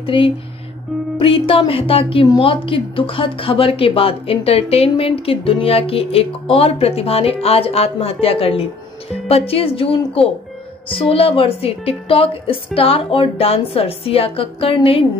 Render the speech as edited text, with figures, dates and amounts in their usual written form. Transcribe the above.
प्रीता मेहता की मौत की दुखद खबर के बाद एंटरटेनमेंट की दुनिया की एक और प्रतिभा ने आज आत्महत्या कर ली। 25 जून को 16 वर्षीय टिकटॉक स्टार और डांसर सिया कक्कड़ ने